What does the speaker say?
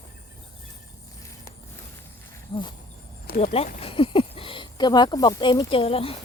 เกือบแล้ว เกือบหากระบอกตัวเองไม่เจอแล้ว